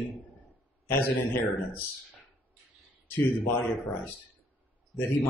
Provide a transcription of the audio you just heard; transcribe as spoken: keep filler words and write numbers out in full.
As an inheritance to the body of Christ, that he might.